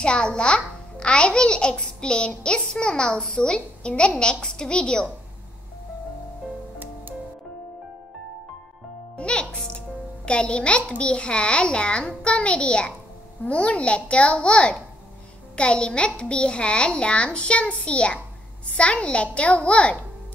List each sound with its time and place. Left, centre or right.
0.0 s a child's voice: left
9.2 s a child's voice: left